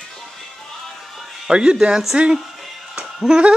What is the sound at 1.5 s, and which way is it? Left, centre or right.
Speech, right.